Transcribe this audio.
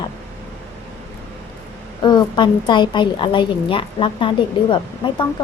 ปันใจไปหรืออะไรอย่างเงี้ยรักนะเด็กดื้อแบบไม่ต้อง